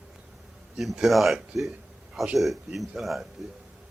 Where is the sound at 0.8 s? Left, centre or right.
Centre.